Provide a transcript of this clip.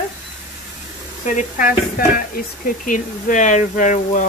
So the pasta is cooking very, very well.